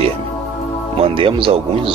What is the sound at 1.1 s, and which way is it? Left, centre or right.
Speech, centre.